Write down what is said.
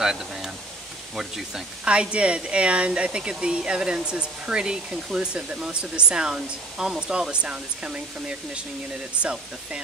The van. What did you think? I did, and I think the evidence is pretty conclusive that most of the sound, almost all the sound, is coming from the air conditioning unit itself, the fan.